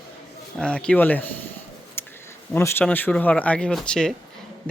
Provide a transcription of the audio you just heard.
কি বলে, অনুষ্ঠান শুরু হওয়ার আগে হচ্ছে।